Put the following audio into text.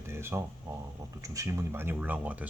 대해서 또 좀 질문이 많이 올라온 것 같아서.